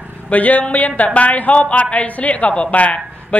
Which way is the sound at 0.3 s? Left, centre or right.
Left.